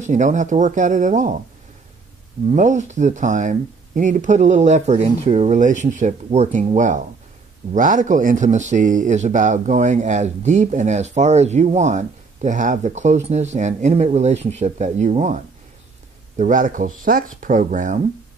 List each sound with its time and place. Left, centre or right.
0.0 s speech: right
2.5 s speech: right